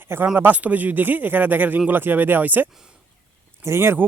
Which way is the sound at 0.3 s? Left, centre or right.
Right.